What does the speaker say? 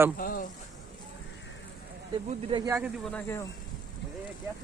এই বুদ্ধিটা কি আগে দিব না কেউ?